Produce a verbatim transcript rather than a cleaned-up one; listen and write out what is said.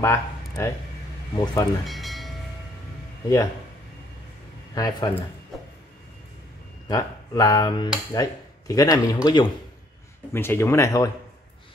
Ba. Đấy, một phần này, thấy chưa, hai phần này. Đó là đấy, thì cái này mình không có dùng, mình sẽ dùng cái này thôi.